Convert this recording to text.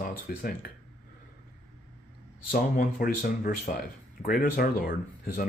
Thoughts we think. Psalm 147, verse 5. Great is our Lord, his